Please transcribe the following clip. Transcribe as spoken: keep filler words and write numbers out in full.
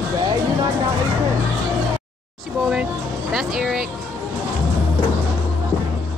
Bad. You knocked down eight pins. She bowling. That's Eric.